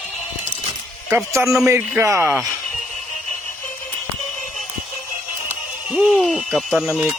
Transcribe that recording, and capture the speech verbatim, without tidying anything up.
กัปตันอเมริกา วู้กัปตันอเมริ